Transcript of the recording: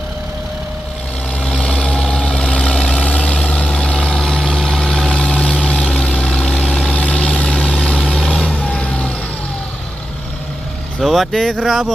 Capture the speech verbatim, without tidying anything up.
สวัสดีครับ